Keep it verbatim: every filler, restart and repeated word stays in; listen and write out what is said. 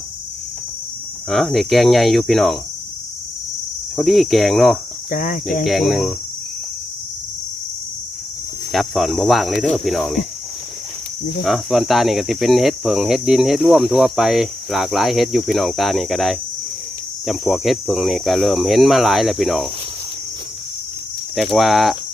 ฮะเด็กแกงใหญ่อยู่พี่น้องพอดีแกงเนาะ จ้า เด็กแกงหนึ่งจับสอนบ่ว่างเลยเด้อพี่น้องนี่ นี่ ฮะส่วนตานี่ก็สิเป็นเฮ็ดเผิงเฮ็ดดินเฮ็ดร่วมทั่วไปหลากหลายเฮ็ดอยู่พี่น้องตานี่ก็ได้จำพวกเฮ็ดเผิงนี่ก็เริ่มเห็นมาหลายแล้วพี่น้อง แต่ว่า